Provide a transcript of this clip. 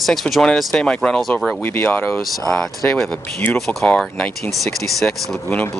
Thanks for joining us today. Mike Reynolds over at Webe Autos. Today we have a beautiful car, 1966 Laguna Blue.